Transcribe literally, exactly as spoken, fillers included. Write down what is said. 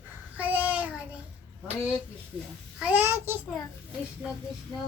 Hare Hare. Hare Krishna. Hare Krishna. Krishna Krishna.